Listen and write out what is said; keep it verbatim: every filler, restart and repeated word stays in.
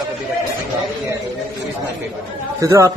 कभी रखने से काम किया है, she is my favourite. तो आप।